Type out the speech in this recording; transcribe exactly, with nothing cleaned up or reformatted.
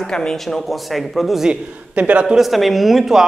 Basicamente não consegue produzir. Temperaturas também muito altas.